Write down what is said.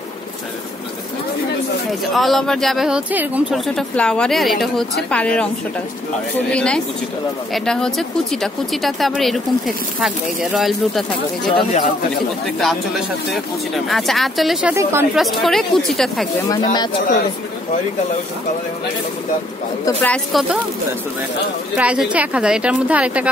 এই যে all over যাবে হচ্ছে এরকম ছোট ছোট ফ্লাওয়ারে। আর এটা হচ্ছে পাড়ের অংশটা, খুবই নাইস। এটা হচ্ছে কুচিটা, কুচিটাতে আবার এরকম থাকবে, এই যে রয়্যাল ব্লুটা থাকবে, যেটা হচ্ছে প্রত্যেকটা আঁচলের সাথে কুচিটা। আচ্ছা, আঁচলের সাথে কন্ট্রাস্ট করে কুচিটা থাকবে, মানে ম্যাচ করে। তো প্রাইস কত? প্রাইস হচ্ছে 1000। এটার মধ্যে আরেকটা।